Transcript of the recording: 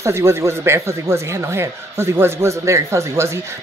Fuzzy Wuzzy was a bear, Fuzzy Wuzzy had no hair. Fuzzy Wuzzy wasn't very Fuzzy Wuzzy.